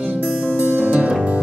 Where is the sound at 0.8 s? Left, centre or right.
Right.